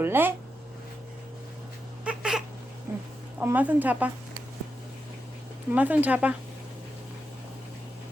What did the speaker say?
볼래? 응. 엄마 손 잡아. 엄마 손 잡아.